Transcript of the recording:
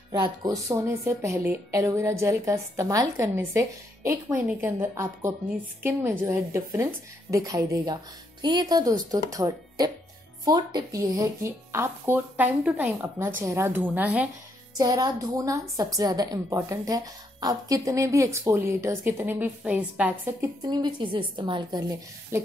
रात को सोने से पहले aloe vera gel का इस्तेमाल करने से एक महीने के अंदर आपको अपनी स्किन में जो है डिफरेंस दिखाई देगा। तो ये था दोस्तों third tip. Fourth tip ये है कि आपको time to time अपना चेहरा धोना है। चेहरा धोना सबसे ज़्यादा इम्पॉर्टेंट है। आप कितने भी एक्सफोलिएटर्स, कितने भी फेस पैक्स या कितनी भी चीज़ें इस्तेमाल कर लें, लेकिन